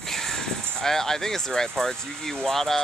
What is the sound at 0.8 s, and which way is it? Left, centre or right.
Speech, centre.